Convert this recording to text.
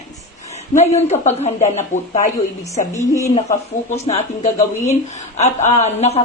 Ngayon, kapag handa na po tayo, ibig sabihin, nakafocus na ating gagawin at